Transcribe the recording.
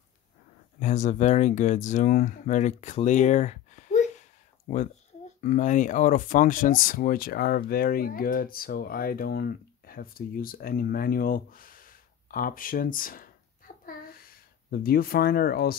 It has a very good zoom, very clear, with many auto functions which are very good, so I don't have to use any manual options. The viewfinder also.